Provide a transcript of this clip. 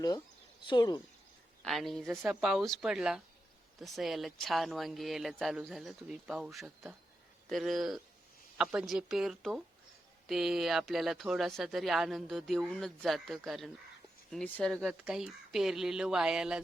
सोडून आणि जसा पाऊस पडला तसं याला छान वांगे यायला चालू झालं, तुम्ही पाहू शकता. तर आपण जे पेरतो ते आपल्याला थोडासा तरी आनंद देऊनच जातं, कारण निसर्गात काही पेरलेलं वायाला.